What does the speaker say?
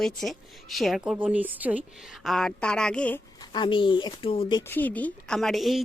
হয়েছে, শেয়ার করব নিশ্চয়ই। আর তার আগে আমি একটু দেখিয়ে দিই আমার এই।